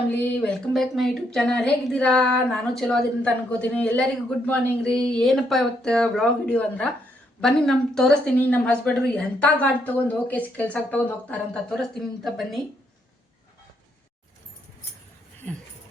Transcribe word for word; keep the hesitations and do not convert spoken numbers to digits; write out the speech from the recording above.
Family, welcome back my YouTube channel. ಹೇಗಿದ್ದೀರಾ? ನಾನು ಚಲೋ ಅದೀನಿ ಅಂತ ಅನ್ಕೋತೀನಿ. ಎಲ್ಲರಿಗೂ ಗುಡ್ ಮಾರ್ನಿಂಗ್ ರೀ. ಏನಪ್ಪ ಇವತ್ತು ವ್ಲಾಗ್ ವಿಡಿಯೋ ಅಂದ್ರೆ, ಬನ್ನಿ ನಮ್ಮ ತೋರಿಸ್ತೀನಿ, ನಮ್ಮ ಹಸ್ಬೆಂಡ್ರು ಎಂಥ ಗಾಡಿ ತೊಗೊಂಡು ಹೋಗಿ ಕೆಲ್ಸಕ್ಕೆ ತೊಗೊಂಡು ಹೋಗ್ತಾರಂತ ತೋರಿಸ್ತೀನಿ ಅಂತ ಬನ್ನಿ.